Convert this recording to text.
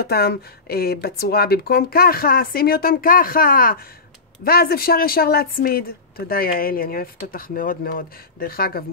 אותם בצורה, במקום ככה, שימי אותם ככה, ואז אפשר ישר להצמיד. תודה יעלי, אני אוהבת אותך מאוד מאוד. דרך אגב,